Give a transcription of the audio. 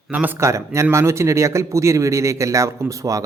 നമസ്കാരം, ഞാൻ മനോജ് നെടിയാക്കൽ. പുതിയൊരു വീഡിയോയിലേക്ക് എല്ലാവർക്കും സ്വാഗതം.